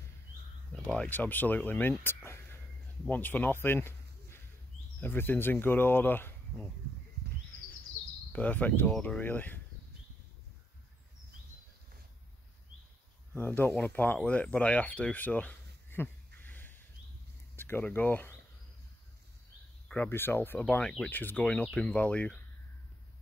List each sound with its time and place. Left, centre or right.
0.9 s speech: left
2.2 s a sound: left
3.1 s speech: left
8.3 s speech: centre
13.3 s speech: left
20.1 s speech: left
20.6 s speech: centre
21.5 s speech: centre